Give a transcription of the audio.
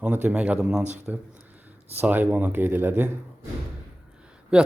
Onu demək yadımdan çıxdı. Sahib onu qeyd elədi. Bu.